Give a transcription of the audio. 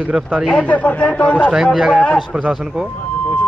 गिरफ्तारी कुछ टाइम दिया गया पुलिस प्रशासन को।